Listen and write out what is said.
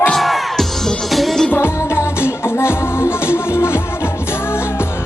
뭐 그리 원하지 않아.